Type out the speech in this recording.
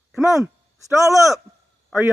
Come on, stall up. Are you